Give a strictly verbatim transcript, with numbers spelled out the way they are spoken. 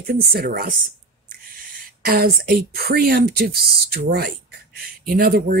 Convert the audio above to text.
Consider us as a preemptive strike. In other words,